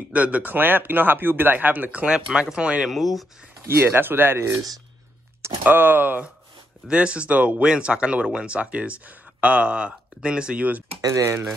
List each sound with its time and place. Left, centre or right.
0.1 s speech: right
2.0 s speech: centre
2.5 s speech: right
2.8 s speech: centre
3.6 s speech: right
5.6 s speech: right
6.9 s speech: right
11.1 s speech: right